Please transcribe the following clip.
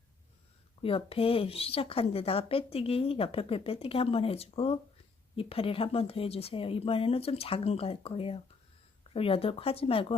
그 옆에 시작한 데다가 빼뜨기, 옆에 코에 빼뜨기 한번 해주고 이파리를 한번 더 해주세요. 이번에는 좀 작은 거 할 거예요. 그럼 8코 하지 말고.